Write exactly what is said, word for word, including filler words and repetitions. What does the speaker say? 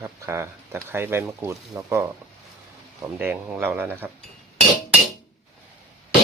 ครับข่าตะไคร้ใบมะกรูดแล้วก็ หอมแดงของเราแล้วนะครับ